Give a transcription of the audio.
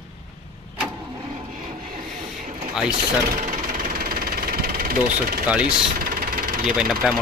Eicher 241, ये भाई 90।